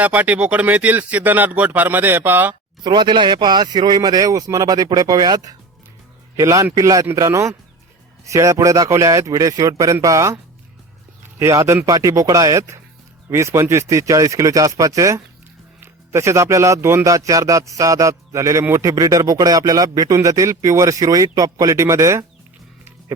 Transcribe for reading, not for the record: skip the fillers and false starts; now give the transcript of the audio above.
पाटी बोकड मिळतील सिद्धनाथ गोट फार्म मध्ये. हे पहा, सुरुवातीला हे पहा, सिरोहीमध्ये उस्मानाबादी पुढे पाहूयात. हे लहान पिल्ला आहेत मित्रांनो, शेळ्या पुढे दाखवल्या आहेत. व्हिडिओ शेवटपर्यंत पहा. हे आदन पाटी बोकड आहेत, 20, 25, 30, 40 किलोच्या आसपासचे. तसेच आपल्याला दोन दात, चार दात, सहा दात झालेले मोठे ब्रीडर बोकडे आपल्याला भेटून जातील, प्युअर सिरोही टॉप क्वालिटीमध्ये. हे.